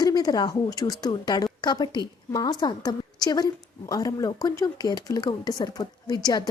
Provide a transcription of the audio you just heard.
మీద రాహు చూస్తూ ఉంటాడు. కాబట్టి మాసాంతం చివరి వారంలో కొంచెం కేర్ఫుల్గా ఉంటే సరిపోతుంది. విద్యార్థులు.